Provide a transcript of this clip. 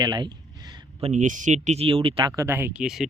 आहे. पण SC-80ची एवढी ताकद आहे की SC.